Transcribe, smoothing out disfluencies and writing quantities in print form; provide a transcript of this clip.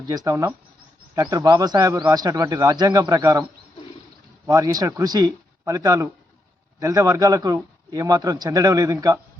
చేస్తూ ఉన్నాం. డాక్టర్ బాబాసాహెబ్ రాసినటువంటి రాజ్యాంగం ప్రకారం వారు చేసిన కృషి ఫలితాలు దళిత వర్గాలకు ఏమాత్రం చెందడం లేదు ఇంకా.